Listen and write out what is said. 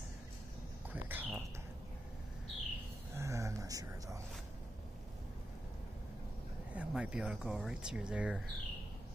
Quick hop. I'm not sure though. I might be able to go right through there.